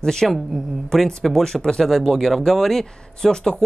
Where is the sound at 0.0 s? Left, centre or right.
Centre.